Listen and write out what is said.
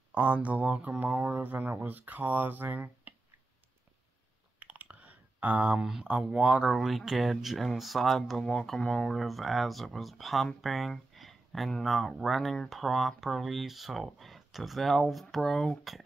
on the locomotive, and it was causing a water leakage inside the locomotive as it was pumping and not running properly. So the valve broke.